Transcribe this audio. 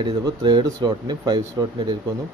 ചെയ്തപ്പോൾ തേർഡ് സ്ലോട്ടിനും 5 സ്ലോട്ടിനും ഇടയിലേക്ക് വന്നു.